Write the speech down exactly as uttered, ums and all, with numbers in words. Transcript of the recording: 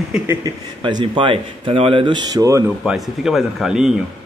Mas assim, pai, tá na hora do sono, pai. Você fica mais um calinho?